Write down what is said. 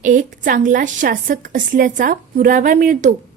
एक चांगला शासक असल्याचा पुरावा मिळतो.